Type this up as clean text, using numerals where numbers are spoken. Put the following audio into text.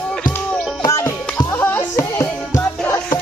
আসে বাতাসে।